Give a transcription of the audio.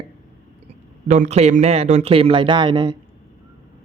โดนเคลมแน่ โดนเคลมรายได้แน่